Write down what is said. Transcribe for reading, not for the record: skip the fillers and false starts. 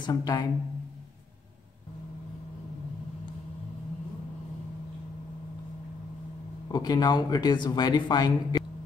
Some time. Okay, now it is verifying.